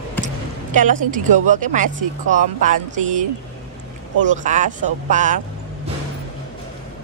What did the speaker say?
Kalau sing digawa ke magicom, panci, kulkas, sofa.